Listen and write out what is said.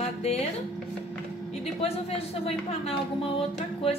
Geladeira. E depois eu vejo se eu vou empanar alguma outra coisa.